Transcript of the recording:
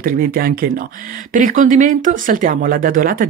Altrimenti anche no. Per il condimento saltiamo la dadolata.